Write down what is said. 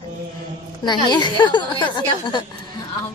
Nah, ya.